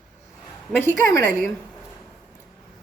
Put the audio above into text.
मग ही काय म्हणाली?